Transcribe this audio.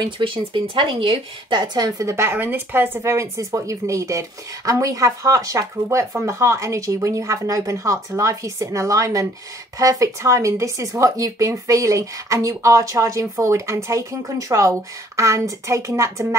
Intuition's been telling you that a turn for the better, and this perseverance is what you've needed. And we have heart chakra, work from the heart energy. When you have an open heart to life, you sit in alignment. Perfect timing. This is what you've been feeling, and you are charging forward and taking control and taking that